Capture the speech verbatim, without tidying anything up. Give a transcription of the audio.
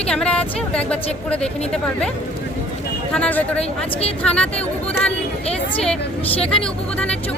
Camera আছে, ওটা একবার চেক করে দেখে নিতে পারবে থানার ভেতরেই। আজকে থানাতে উপপ্রধান এসছে, সেখানে উপপ্রধানের চোখ।